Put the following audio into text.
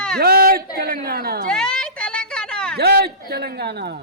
Jai Telangana, Jai Telangana, Jai Telangana.